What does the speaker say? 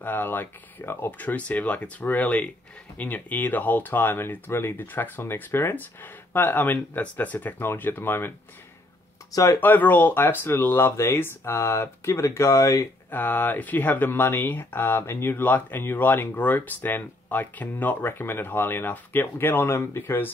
obtrusive, like it's really in your ear the whole time, and it really detracts from the experience. But I mean, that's the technology at the moment. So overall, I absolutely love these. Give it a go. If you have the money and you ride in groups, then I cannot recommend it highly enough. Get on them, because